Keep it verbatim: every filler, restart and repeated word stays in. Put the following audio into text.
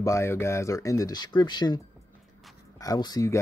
Bio, guys, or in the description. I will see you guys.